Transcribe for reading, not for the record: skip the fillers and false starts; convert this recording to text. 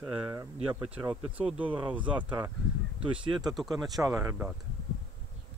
Я потерял 500 долларов, завтра. То есть это только начало, ребят.